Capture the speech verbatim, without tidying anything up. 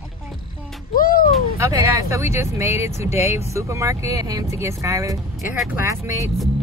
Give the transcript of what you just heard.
Woo! Okay guys, so we just made it to Dave's Supermarket. Came to get Skylar and her classmates.